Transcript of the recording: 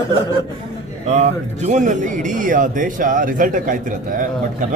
June ಅಲ್ಲಿ ಇಡೀ ದೇಶ ರಿಸಲ್ಟ್ ಕಾಯ್ತಿರತ್ತೆ, ಬಟ್.